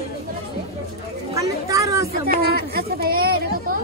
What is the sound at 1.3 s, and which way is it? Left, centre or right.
Children playing, centre.